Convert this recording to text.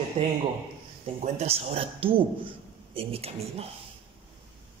Que tengo, te encuentras ahora tú en mi camino.